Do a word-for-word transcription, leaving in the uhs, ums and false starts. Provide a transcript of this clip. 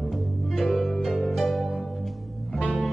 (no speech)